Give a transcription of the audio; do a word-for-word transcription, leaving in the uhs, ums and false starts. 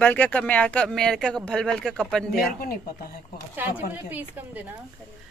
भल के मेरे का मेरे का भल भल के कपन दिया। मेरे को नहीं पता है। चाची मुझे पीस कम देना।